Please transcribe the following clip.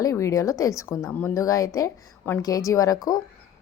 ఈ వీడియోలో తెలుసుకుందాం. ముందుగా అయితే 1 కేజీ వరకు.